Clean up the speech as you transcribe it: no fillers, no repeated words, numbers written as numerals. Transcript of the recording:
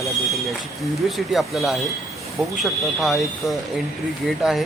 भेटेल याची क्युरिओसिटी आपल्याला आहे. बघू शकतात, हा एक एंट्री गेट आहे.